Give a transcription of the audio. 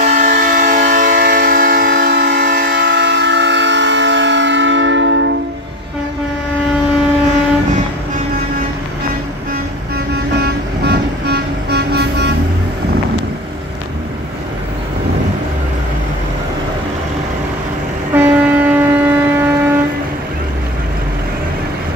(no speech)